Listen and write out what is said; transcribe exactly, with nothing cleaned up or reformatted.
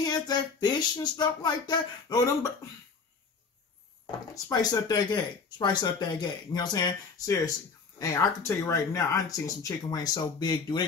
Hands that fish and stuff like that. Oh, them spice up that game. Spice up that game. You know what I'm saying? Seriously. And I can tell you right now, I've seen some chicken wings so big, dude. They